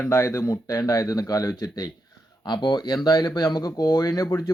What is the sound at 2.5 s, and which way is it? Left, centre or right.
Speech, left.